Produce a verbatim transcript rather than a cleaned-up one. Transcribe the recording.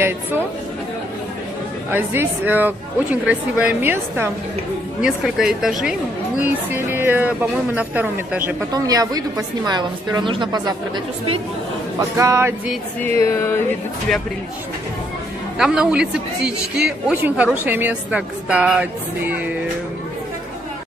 Яйцо. А здесь э, очень красивое место, несколько этажей. Мы сели, по-моему, на втором этаже. Потом я выйду, поснимаю вам. Сперва нужно позавтракать успеть, пока дети ведут себя прилично. Там на улице птички. Очень хорошее место, кстати.